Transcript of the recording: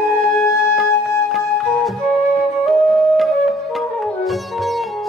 (no speech)